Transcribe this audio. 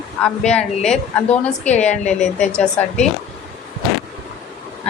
आंबे आणलेत आणि दोनच केळे आणलेले आहेत त्याच्यासाठी.